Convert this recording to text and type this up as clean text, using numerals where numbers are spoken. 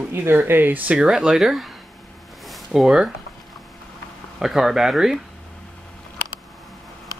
Either a cigarette lighter or a car battery.